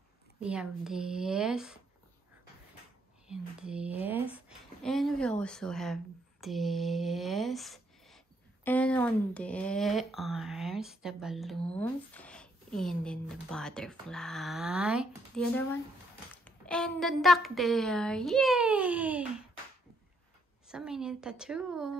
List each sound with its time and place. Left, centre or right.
0.4 s speech: centre
3.3 s speech: centre
20.6 s speech: centre